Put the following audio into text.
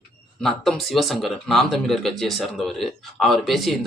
நத்தம் சிவசங்கரன், நாம் தமிழர் கட்சியை சேர்ந்தவர். அவர் பேசிய இந்த